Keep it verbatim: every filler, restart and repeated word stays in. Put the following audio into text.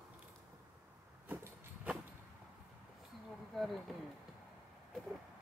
See what we got in here.